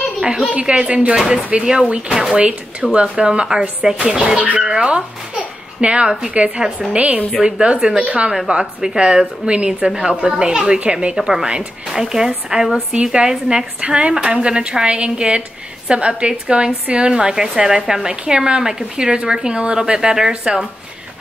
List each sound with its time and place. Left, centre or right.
0.2 s a woman's voice: centre
0.5 s speech: right
1.1 s a child's voice: centre
7.0 s a woman's voice: right
7.4 s speech: centre
11.1 s speech: centre
12.5 s speech: centre